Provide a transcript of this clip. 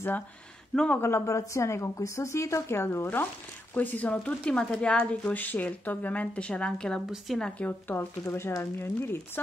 Nuova collaborazione con questo sito che adoro. Questi sono tutti i materiali che ho scelto, ovviamente c'era anche la bustina che ho tolto dove c'era il mio indirizzo.